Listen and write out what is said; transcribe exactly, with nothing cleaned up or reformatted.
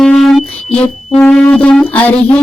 எப்போதும் அருகில்.